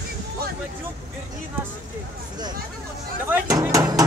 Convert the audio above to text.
Лохматюк, верни наши деньги. Давайте.